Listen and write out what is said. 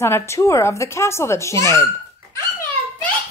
On a tour of the castle that she made.